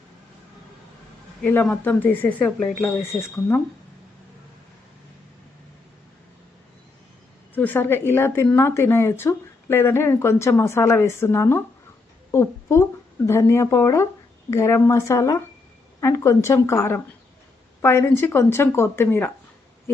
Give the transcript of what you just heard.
ఇలా మొత్తం తీసేసి ఒక ప్లేట్లో వేసేసుకుందాం. చూసారుగా, ఇలా తిన్నా తినేయచ్చు, లేదంటే నేను కొంచెం మసాలా వేస్తున్నాను. ఉప్పు, ధనియా పౌడర్, గరం మసాలా అండ్ కొంచెం కారం, పైనుంచి కొంచెం కొత్తిమీర.